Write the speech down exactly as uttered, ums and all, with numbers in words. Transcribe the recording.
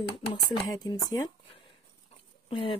نغسل هذه مزيان.